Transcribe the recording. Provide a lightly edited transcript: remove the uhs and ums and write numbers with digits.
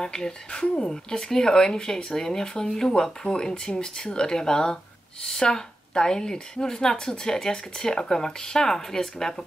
Lidt. Puh, jeg skal lige have øjne i fjeset igen. Jeg har fået en lur på en times tid, og det har været så dejligt. Nu er det snart tid til, at jeg skal til at gøre mig klar, fordi jeg skal være på.